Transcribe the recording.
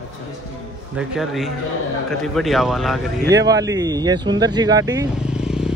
देख यार, कति बढ़िया हवा लाग रही है। ये वाली, ये सुंदर सी गाड़ी।